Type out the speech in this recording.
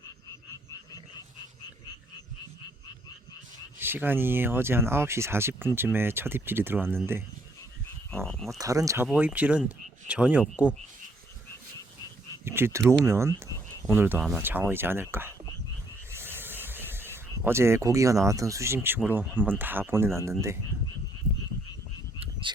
시간이 어제 한 9시 40분쯤에 첫 입질이 들어왔는데 뭐 다른 잡어 입질은 전혀 없고 입질 들어오면 오늘도 아마 장어이지 않을까. 어제 고기가 나왔던 수심층으로 한번 다 보내놨는데.